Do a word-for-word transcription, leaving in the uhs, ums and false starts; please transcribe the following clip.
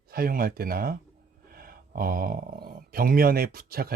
사용할 때나 어, 벽면에 부착할